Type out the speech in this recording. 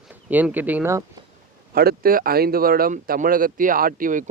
ஏன்னு கேட்டிங்கன்னா, அடுத்து 5 வருடம் தமிழகத்தையே ஆட்டி வைக்கும்.